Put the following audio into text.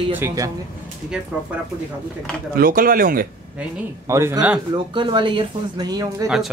ठीक है, ठीक है, प्रॉपर आपको दिखा दूं, चेक भी करा। लोकल वाले होंगे? नहीं नहीं, और लोकल वाले ईयरफोन्स नहीं होंगे।